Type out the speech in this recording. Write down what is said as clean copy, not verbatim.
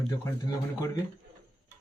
ওখানে তুমি ওখানে করবে।